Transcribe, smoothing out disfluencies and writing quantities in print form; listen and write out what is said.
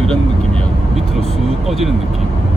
이런 느낌이야. 밑으로 쑥 꺼지는 느낌.